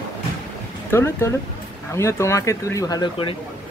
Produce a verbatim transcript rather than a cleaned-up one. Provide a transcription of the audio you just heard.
তোলো তোলো, আমিও তোমাকে তুলি ভালো করে।